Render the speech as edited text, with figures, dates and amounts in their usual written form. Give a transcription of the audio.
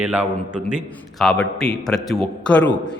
ఉంటుంది. కాబట్టి ప్రతి ఒక్కరూ.